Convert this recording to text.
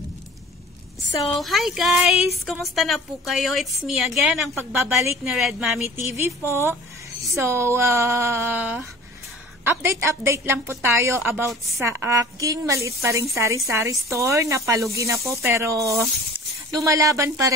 So, hi guys! Kumusta na po kayo? It's me again, ang pagbabalik ni Red Mommy TV po. So, update lang po tayo about sa aking maliit pa ring sari-sari store na palugi na po pero lumalaban pa rin.